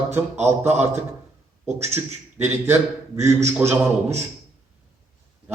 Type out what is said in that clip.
Baktım altta artık o küçük delikler büyümüş, kocaman olmuş.